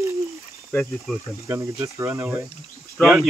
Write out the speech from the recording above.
Press this portion. It's gonna just run away. Strong.